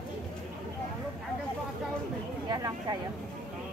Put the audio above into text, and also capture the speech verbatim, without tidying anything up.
Ya, lang saya.